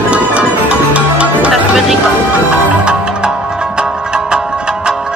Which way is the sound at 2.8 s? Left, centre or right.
Right.